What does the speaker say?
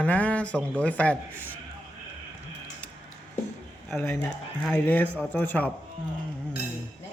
นะ ส่งโดยแฟด อะไรเนี่ย High Res Auto Shop.